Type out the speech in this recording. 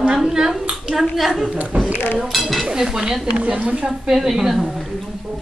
Nam, nam, nam, nam. Me pone atención mucho a Fede, mira.